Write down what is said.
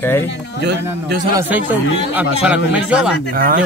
Yo solo acepto para comer yo, va.